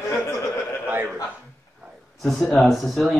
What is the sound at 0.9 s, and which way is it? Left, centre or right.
Speech, right.